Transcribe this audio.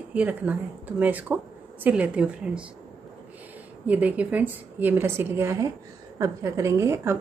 ही रखना है। तो मैं इसको सिल लेती हूँ फ्रेंड्स। ये देखिए फ्रेंड्स, ये मेरा सिल गया है। अब क्या करेंगे, अब